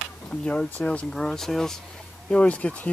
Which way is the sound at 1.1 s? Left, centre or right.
Centre.